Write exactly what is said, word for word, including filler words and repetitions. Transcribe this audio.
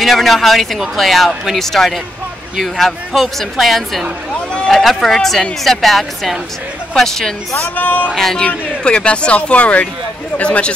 You never know how anything will play out when you start it. You have hopes and plans and efforts and setbacks and questions, and you put your best self forward as much as